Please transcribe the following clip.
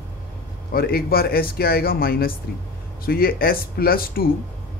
और एक बार s क्या आएगा -3। सो ये s plus 2।